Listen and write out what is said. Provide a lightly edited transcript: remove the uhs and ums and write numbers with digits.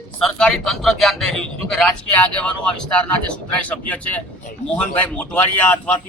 સરકારી તંત્ર ધ્યાન દઈ રહ્યું છે. જોકે રાજકીય આગેવાનો આ વિસ્તારના જે સુધરાઈ સભ્ય છે મોહનભાઈ મોઢવાડિયા અથવા.